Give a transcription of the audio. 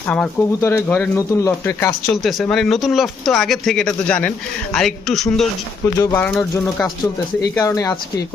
আমার কবুতরের ঘরের নতুন লফটের কাজ চলতেছে, মানে নতুন লফট তো আগে থেকে, এটা তো জানেন, আর একটু সৌন্দর্য বাড়ানোর জন্য কাজ চলতেছে। এই কারণে আজকে।